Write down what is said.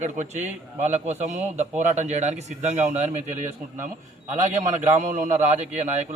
ఇక్కడికి వచ్చి వాళ్ళ కోసము పోరాటం చేయడానికి సిద్ధంగా ఉన్నదని మేము తెలియజేసుకుంటున్నాము. అలాగే మన గ్రామంలో ఉన్న రాజకీయ నాయకులు.